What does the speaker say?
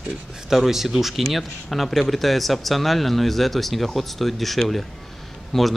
Второй сидушки нет, она приобретается опционально, но из-за этого снегоход стоит дешевле. Можно